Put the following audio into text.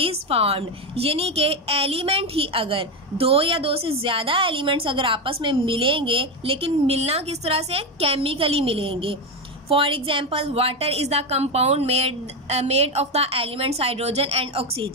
Is formed, यानी कि element ही अगर दो या दो से ज़्यादा एलिमेंट्स अगर आपस में मिलेंगे, लेकिन मिलना किस तरह से, केमिकली मिलेंगे। For example, water is the compound made of the elements hydrogen and oxygen.